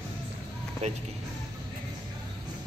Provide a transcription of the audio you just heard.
Peťky.